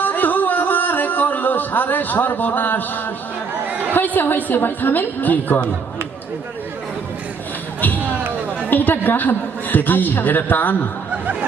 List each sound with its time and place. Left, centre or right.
0.0 s a sound: left
3.7 s chatter: right
3.9 s a man's voice: left
7.9 s a sound: right
8.7 s a man's voice: left
11.1 s music: right